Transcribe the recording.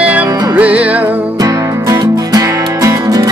Bread.